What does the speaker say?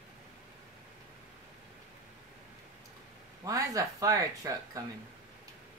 Why is a fire truck coming?